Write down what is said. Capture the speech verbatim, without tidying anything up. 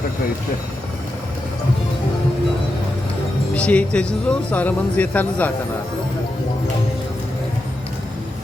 Kayıtlı. Bir şeye ihtiyacınız olursa aramanız yeterli zaten abi.